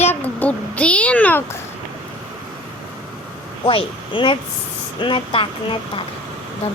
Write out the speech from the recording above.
Як будинок. Ой, не так, не так.